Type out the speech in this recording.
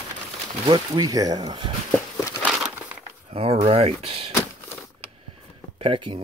What we have. All right. Packing